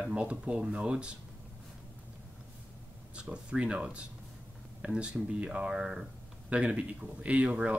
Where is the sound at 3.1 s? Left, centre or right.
Centre.